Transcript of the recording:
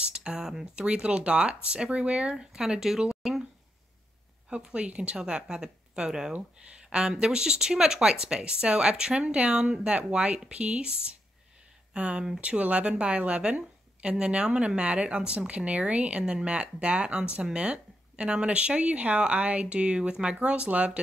three little dots everywhere, kind of doodling. Hopefully you can tell that by the photo. There was just too much white space, so I've trimmed down that white piece to 11 by 11, and then now I'm going to mat it on some canary and then mat that on some mint. And I'm going to show you how I do with my girls love to